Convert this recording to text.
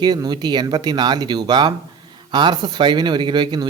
184 രൂപ. RSS 5-ന് ഒരു കിലോയ്ക്ക്.